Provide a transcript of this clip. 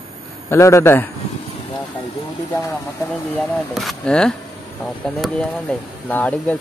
അല്ല ഇടട്ടെ. നമുക്കെന്തേലും ചെയ്യാനുണ്ടേ? നാട്.